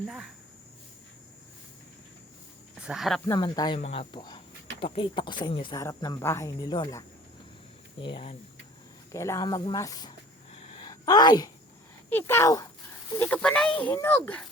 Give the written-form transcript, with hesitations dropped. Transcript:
Na. Sa harap naman tayo, mga po. Pakita ko sa inyo sa harap ng bahay ni Lola. Yan. Kailangan magmas. Ay! Ikaw! Hindi ka pa nahihinog!